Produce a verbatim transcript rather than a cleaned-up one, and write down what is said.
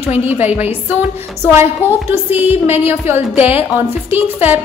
twenty very very soon. So I hope to see many of you all there on fifteenth February.